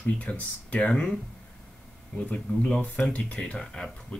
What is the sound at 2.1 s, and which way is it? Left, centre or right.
Speech, centre.